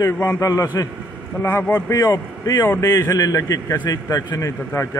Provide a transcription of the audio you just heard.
Vaan tällaisia. Tällähän voi biodieselillekin käsittääkseni tätä.